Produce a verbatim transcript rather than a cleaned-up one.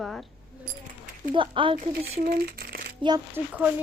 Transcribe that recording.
Var. Bu da arkadaşımın yaptığı kolye.